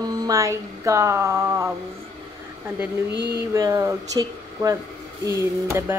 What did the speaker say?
My God. And then we will check what in the bag.